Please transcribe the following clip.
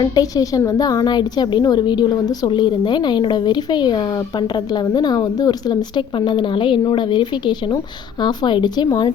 Monetisation வந்து on ஆகிடுச்சு அப்படின்னு ஒரு வீடியோவில் வந்து சொல்லியிருந்தேன். நான் என்னோடய வெரிஃபை பண்ணுறதுல வந்து நான் வந்து ஒரு சில மிஸ்டேக் பண்ணதுனால என்னோடய வெரிஃபிகேஷனும் ஆஃப் ஆகிடுச்சு.